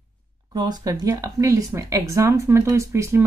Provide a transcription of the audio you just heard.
Cross कर दिया अपनी लिस्ट में। एग्जाम्स में तो स्पेशली।